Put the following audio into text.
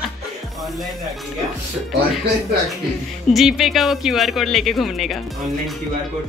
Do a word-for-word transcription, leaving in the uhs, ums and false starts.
Online राखी क्या? Online राखी। जीपे का वो Q R code लेके घूमने का। Online Q R code.